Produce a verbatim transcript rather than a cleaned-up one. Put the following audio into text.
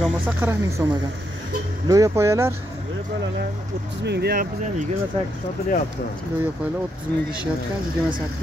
Bo'lsa qirq ming so'm ekan. Lo'ya poyalar? Lo'ya poyalar o'ttiz ming deyapmiz, endi yigirma sakkiz sotilyapti. Lo'ya poyalar o'ttiz ming deyishyapti, yigirma sakkiz.